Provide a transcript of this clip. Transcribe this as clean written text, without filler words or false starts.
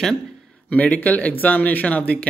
Medical examination of the